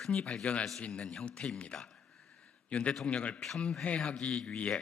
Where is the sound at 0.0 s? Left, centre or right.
Centre.